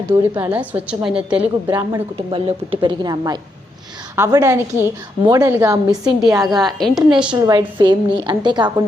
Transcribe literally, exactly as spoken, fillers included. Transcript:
ధూళిపాళ స్వచ్ఛమైన తెలుగు బ్రాహ్మణ కుటుంబంలో పుట్టి పెరిగిన అమ్మాయి అవ్వడానికి మోడల్గా, మిస్ ఇండియాగా, ఇంటర్నేషనల్ వైడ్ ఫేమ్ని, అంతేకాకుండా.